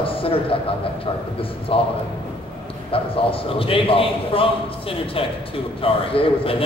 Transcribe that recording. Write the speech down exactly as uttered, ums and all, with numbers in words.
Synertek on that chart, but this is all, that was also Well, Jay came from Synertek to Atari. Jay was And